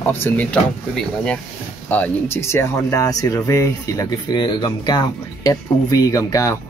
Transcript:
Option bên trong quý vị các bạn nhé. Ở những chiếc xe Honda CR-V thì là cái gầm cao, SUV gầm cao.